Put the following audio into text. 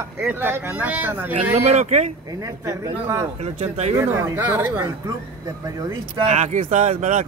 Esta canasta navideña. ¿El número qué? En esta rifa. El 81. Que realizó el Club de Periodistas. Aquí está, es verdad.